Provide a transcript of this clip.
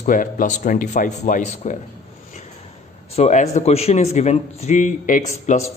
Square plus 25y square. So as the question is given, 3x plus